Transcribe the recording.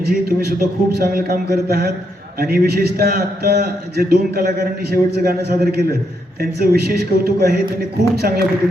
जी, तुम्ही सुद्धा खूप चांगलं काम करत आहात आणि विशेषतः आत्ता जे दोन कलाकारांनी शेवटचं गाणं सादर केलं त्यांचं विशेष कौतुक आहे. त्यांनी खूप चांगल्या पद्धतीने.